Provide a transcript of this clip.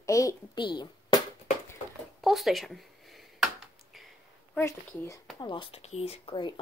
8B. Pull station. Where's the keys? I lost the keys. Great.